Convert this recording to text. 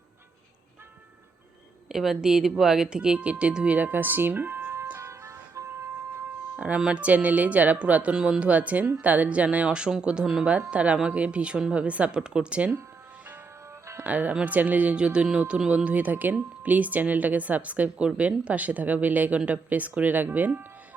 এবার দিয়ে দিব আগে থেকে কেটে ধুয়ে রাখা শিম। আর আমার চ্যানেলে যারা পুরাতন বন্ধু আছেন তাদের জানাই অসংখ্য ধন্যবাদ, তারা আমাকে ভীষণভাবে সাপোর্ট করছেন। আর আমার চ্যানেলে যদি নতুন বন্ধু হয়ে থাকেন প্লিজ চ্যানেলটাকে সাবস্ক্রাইব করবেন, পাশে থাকা বেল আইকনটা প্রেস করে রাখবেন।